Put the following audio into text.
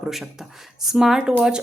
शकता. Smart watch.